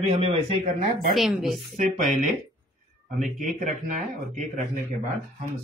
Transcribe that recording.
भी हमें वैसे ही करना है, बट उससे पहले हमें केक रखना है और केक रखने के बाद हम।